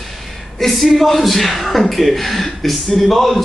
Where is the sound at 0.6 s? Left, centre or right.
Centre.